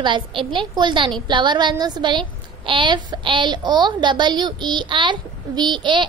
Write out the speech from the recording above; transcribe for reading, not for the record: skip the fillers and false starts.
Vase એટલે ફૂલદાની. Flower વાઝનો spelling FLOWER VA.